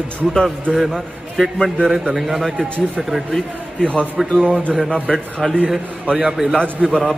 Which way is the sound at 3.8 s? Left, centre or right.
Centre.